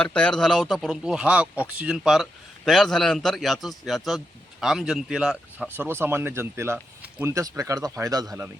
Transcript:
तयार झाला होता, परंतु हा ऑक्सिजन पार्क तयार झाल्यानंतर याचा आम जनतेला, सर्वसामान्य जनतेला कोणत्याच प्रकारचा फायदा झाला नाही.